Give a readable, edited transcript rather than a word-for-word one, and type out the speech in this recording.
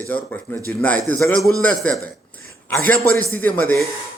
याच्यावर प्रश्नचिन्ह आहे. ते सगळं गुलदस्त्यात आहे. अशा परिस्थितीमध्ये.